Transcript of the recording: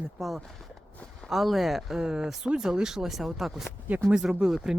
Не впала. Але суть залишилася отак ось, як ми зробили.